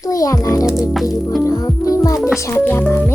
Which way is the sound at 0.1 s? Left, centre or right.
Left.